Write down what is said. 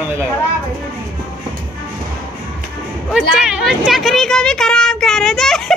उस चक्री को भी खराब कर रहे थे।